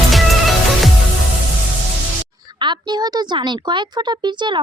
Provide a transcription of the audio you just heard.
আপনি হয়তো জানেন, কয়েক ফোঁটা বীর্যে।